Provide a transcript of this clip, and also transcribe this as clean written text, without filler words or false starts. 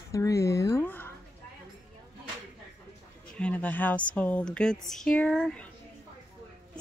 Through kind of the household goods here.